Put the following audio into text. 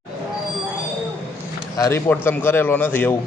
આ રિપોર્ટ તમે કરેલો નથી એવું.